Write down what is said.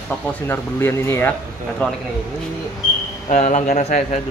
Toko Sinar Berlian ini ya, elektronik ini. Ini langganan saya. Saya.